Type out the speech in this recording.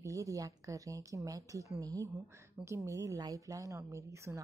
ये रिएक्ट कर रहे हैं कि मैं ठीक नहीं हूँ, क्योंकि मेरी लाइफ लाइन और मेरी सुना।